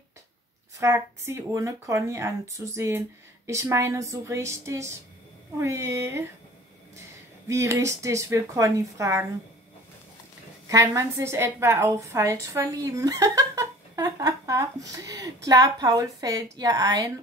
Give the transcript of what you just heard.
Fragt sie, ohne Conny anzusehen. Ich meine so richtig. Ui. Wie richtig, will Conny fragen. Kann man sich etwa auch falsch verlieben? Klar, Paul, fällt ihr ein.